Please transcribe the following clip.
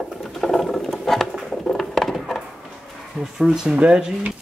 Little fruits and veggies.